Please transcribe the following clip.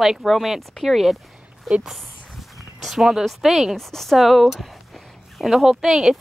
Like romance, period. It's just one of those things. So, and the whole thing,